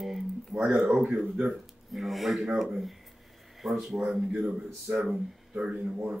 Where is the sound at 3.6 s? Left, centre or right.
Centre.